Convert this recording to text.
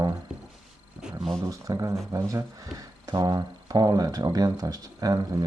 Moduł z tego niech będzie, to pole, czy objętość n.